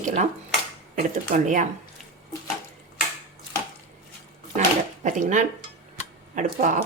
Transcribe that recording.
எடுத்துப்போம் இல்லையா? நான் இதை பார்த்திங்கன்னா அடுப்பை ஆஃப்.